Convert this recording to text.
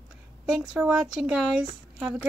Thanks for watching, guys. Have a great